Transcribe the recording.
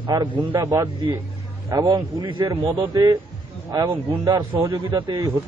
আর গুন্ডা বাদ দিয়ে এবং পুলিশের মদতে এবং গুন্ডার সহযোগিতাতে এই।